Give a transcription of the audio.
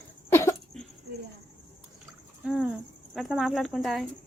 వాటితో మాట్లాడుకుంటా.